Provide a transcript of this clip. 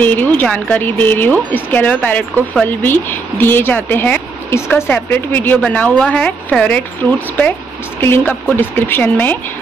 दे रही हूँ, जानकारी दे रही हूँ। इसके अलावा पैरेट को फल भी दिए जाते हैं। इसका सेपरेट वीडियो बना हुआ है फेवरेट फ्रूट्स पे, इसकी लिंक आपको डिस्क्रिप्शन में।